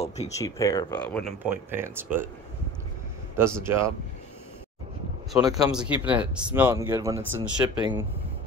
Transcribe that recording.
Little cheap pair of Windham Point pants, but does the job. So when it comes to keeping it smelling good when it's in shipping,